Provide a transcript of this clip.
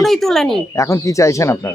তোলেনি। এখন কি চাইছেন আপনারা?